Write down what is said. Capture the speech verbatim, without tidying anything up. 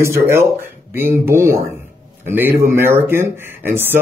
Mister Elk being born a Native American and